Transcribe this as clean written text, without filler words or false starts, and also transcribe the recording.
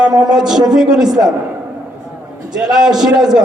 মোহাম্মদ শফিকুল ইসলাম, জেলা সিরাজগঞ্জ।